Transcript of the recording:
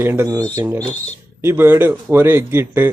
ചെയ്യേണ്ടതെന്ന് വെച്ച് കഴിഞ്ഞാൽ, ഈ ബേർഡ് ഒരു എഗ്ഗിട്ട്